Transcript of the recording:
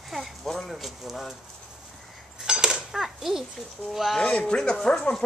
Bórrale the line. Not easy. Wow. Hey, print the first one.